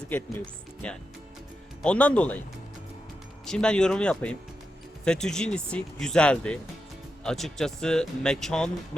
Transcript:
Etmiyoruz yani. Ondan dolayı. Şimdi ben yorumu yapayım. Fettuccine'si güzeldi. Açıkçası mekan.